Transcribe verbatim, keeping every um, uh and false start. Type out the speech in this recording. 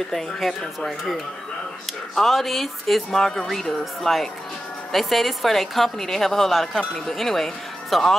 Everything happens right here. All this is margaritas. Like, they say this for their company. They have a whole lot of company. But anyway, so all